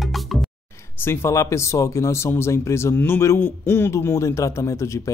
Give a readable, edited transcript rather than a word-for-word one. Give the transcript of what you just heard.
Sem falar, pessoal, que nós somos a empresa número 1 do mundo em tratamento de pele.